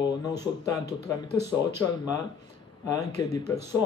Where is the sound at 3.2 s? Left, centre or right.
Centre.